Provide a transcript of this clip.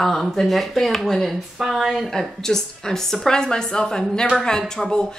The neckband went in fine. I've surprised myself. I've never had trouble.